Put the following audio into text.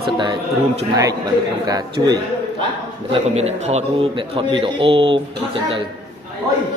សុទ្ធតែរួមចំណែកបាទនៅក្នុងការជួយ អ្នកខ្លះក៏មានអ្នកថតរូប អ្នកថតវីដេអូអីចឹងទៅ។